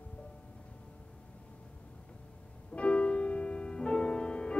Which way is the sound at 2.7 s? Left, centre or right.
Left.